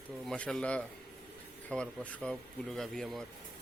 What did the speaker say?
তো মাশাআল্লাহ খাওয়ার পর সবগুলো গাভী আমার।